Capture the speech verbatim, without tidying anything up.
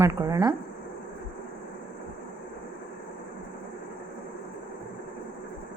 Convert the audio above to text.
ಮಾಡ್ಕೊಳ್ಳೋಣ.